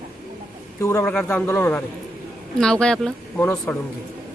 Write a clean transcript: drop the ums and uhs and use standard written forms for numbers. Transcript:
तीव्र प्रकारचं आंदोलन होणार आहे. नाव काय आपलं? मनोज साळुंके.